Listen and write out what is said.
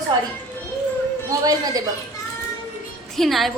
Sorry, मोबाईलमध्ये बघ. ती नाही.